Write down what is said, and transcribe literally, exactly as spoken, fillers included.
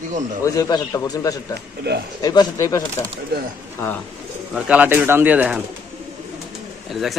ওই যে ওই পাশেরটা, পশ্চিম পাশেরটা, এই পাশেরটা, এই পাশেরটা। হ্যাঁ, আমার কালারটা একটু টান দিয়ে দেখেন, এটা দেখছেন।